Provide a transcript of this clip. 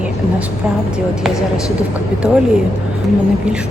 Насправді, от я зараз іду в Капітолії, мене більш.